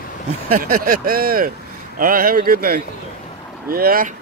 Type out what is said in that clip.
All right, have a good day. Yeah.